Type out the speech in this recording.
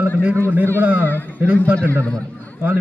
వాళ్ళకి నీరు కూడా వెరీ ఇంపార్టెంట్ అన్నమాట. వాళ్ళు.